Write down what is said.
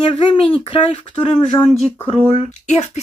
Wymień kraj, w którym rządzi król. Ja wpisałam.